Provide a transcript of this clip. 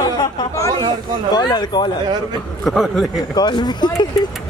Call her, call her, call her, call me.